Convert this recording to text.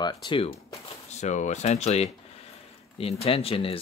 2. So essentially, the intention is